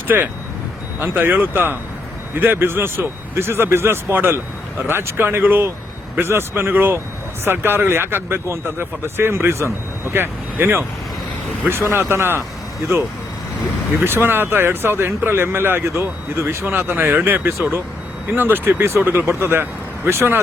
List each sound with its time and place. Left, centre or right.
0.9 s speech: right
14.0 s speech: right
16.4 s speech: right
16.6 s speech: right